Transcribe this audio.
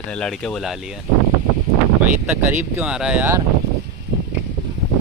लड़के बुला लिए। भाई इतना करीब क्यों आ रहा है यार?